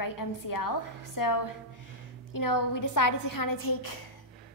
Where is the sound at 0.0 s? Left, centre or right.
Left.